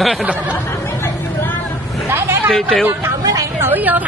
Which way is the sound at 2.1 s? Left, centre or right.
Right.